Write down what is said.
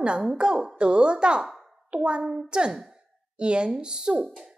能够得到端正、严肃。